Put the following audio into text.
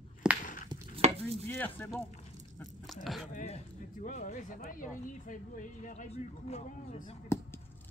Il a bu une bière, c'est bon. Mais tu vois, ouais, c'est vrai, il avait dit, il aurait bu le coup avant.